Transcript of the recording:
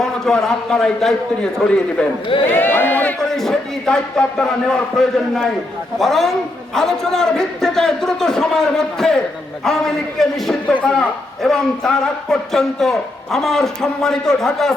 গণজোয়ার আপনারাই দায়িত্ব নিয়ে ছড়িয়ে দিবেন। আমি মনে করি সেটি দায়িত্ব আপনারা নেওয়ার প্রয়োজন নাই, বরং আলোচনার ভিত্তিতে দ্রুত সময়ের মধ্যে আওয়ামী লীগকে নিষিদ্ধ করা এবং তার আগ পর্যন্ত আমার সম্মানিত ঢাকা।